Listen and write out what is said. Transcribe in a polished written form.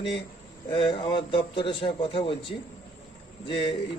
আমার দপ্তরের সঙ্গে কথা বলছি যে এই।